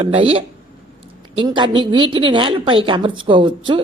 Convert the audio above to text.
ఇంకా వీటిని నేలపైకి అమర్చుకోవచ్చు.